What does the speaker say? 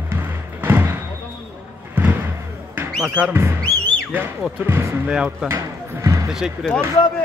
Bakar mısın? Ya oturur musun veyahut da teşekkür ederim.